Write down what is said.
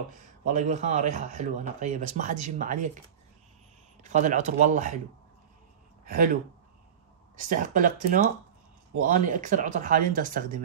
والله يقول ها ريحه حلوة نقية، بس ما حد يشم عليك. هذا العطر والله حلو حلو، يستحق الاقتناء، واني أكثر عطر حاليا دا استخدمه.